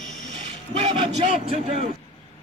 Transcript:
We have a job to do!